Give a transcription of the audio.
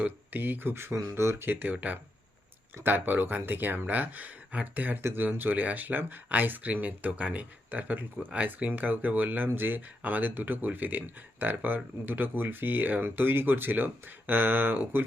সত্যিই খুব সুন্দর খেতে ওটা। তারপর ওখান থেকে আমরা হাঁটতে হাঁটতে দুজন চলে আসলাম আইসক্রিমের দোকানে। তারপর আইসক্রিম কাকুকে বললাম যে আমাদের দুটো কুলফি দিন। তারপর দুটো কুলফি তৈরি করছিল। কুলফি।